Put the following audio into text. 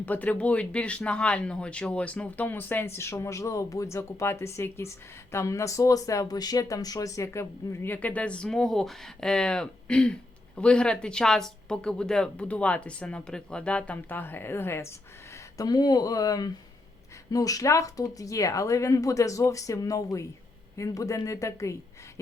Потребують більш нагального чогось. Ну, в тому сенсі, що, можливо, будуть закупатися якісь там насоси або ще там щось, яке дасть змогу виграти час, поки буде будуватися, наприклад, да, там та ГЕС. Тому ну, шлях тут є, але він буде зовсім новий. Він буде не такий.